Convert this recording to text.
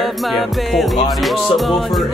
We have a Polk Audio subwoofer.